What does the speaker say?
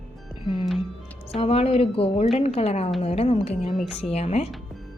സവാള ഒരു golden colour ആവുന്നവരെ നമുക്കിങ്ങനെ മിക്സ് ചെയ്യാമേ.